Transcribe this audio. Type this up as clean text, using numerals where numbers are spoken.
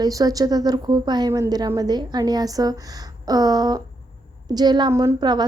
स्वच्छता तर खूप आहे मंदिरामध्ये आणि असं जे लांबून प्रवास.